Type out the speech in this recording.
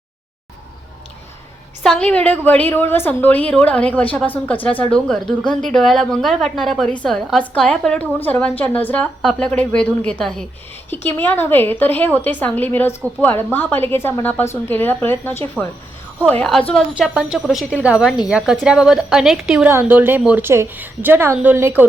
सांगली वेडक वडी रोड व समडोळी रोड अनेक वर्षापासून कचऱ्याचा डोंगर, दुर्गंधी, डोळ्याला मंगाळ वाटणारा परिसर आज कायापलट होऊन सर्वांच्या नजरा आपल्याकडे वेधून घेत आहे. ही किमया नव्हे तर हे होते सांगली मिरज कुपवाड महापालिकेचा मनापासून केलेल्या प्रयत्नाचे फळ होय. आजूबाजूच्या पंचक्रोशीतील गावांनी या कचऱ्याबाबत अनेक तीव्र आंदोलने, मोर्चे, जन आंदोलने करून.